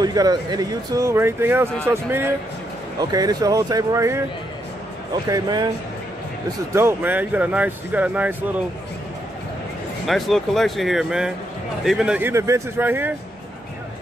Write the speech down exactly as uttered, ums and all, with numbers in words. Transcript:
You got a, any YouTube or anything else? Any social media? Okay, this your whole table right here? Okay, man. This is dope, man. You got a nice, you got a nice little, nice little collection here, man. Even the, even the vintage right here?